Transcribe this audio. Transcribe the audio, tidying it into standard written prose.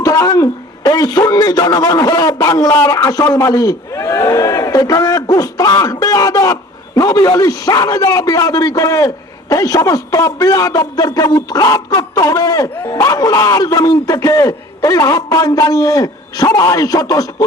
সুতরাং এই সুন্নি জনগণ হলো বাংলার আসল মালিক। এখানে গুস্তাখ বেয়াদব, নবী আলীর শানে যারা বেয়াদবি করে, এই সমস্ত বেয়াদবদেরকে উৎখাত করতে হবে বাংলার জমিন থেকে। এই আহ্বান জানিয়ে সবাই স্বতঃস্ফূর্ত।